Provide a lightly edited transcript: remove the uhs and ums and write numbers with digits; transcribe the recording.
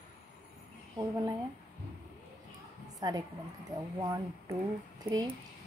4 बनाया, सारे को बंद कर दिया। 1 2 3।